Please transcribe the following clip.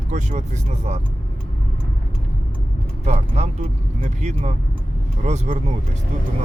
Відкочуватись назад. Так, нам тут необхідно розвернутись. Тут у нас.